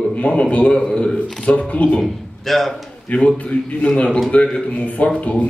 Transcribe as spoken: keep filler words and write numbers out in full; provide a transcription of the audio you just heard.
Мама была э, завклубом. Да. И вот именно благодаря этому факту он